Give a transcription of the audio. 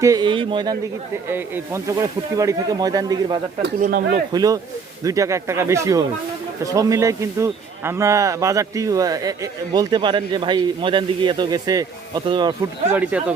এই ময়দান দিঘি, এই পঞ্চগড়ের ফুটকিবাড়ি থেকে ময়দান দিঘির বাজারটা তুলনামূলক হলেও 2 টাকা 1 টাকা বেশি হবে। তো সব মিলে কিন্তু আমরা বাজারটি বলতে পারেন যে ভাই ময়দান দিঘি এত গেছে অথবা ফুটকিবাড়িতে এত।